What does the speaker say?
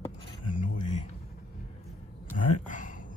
Inoue. All right.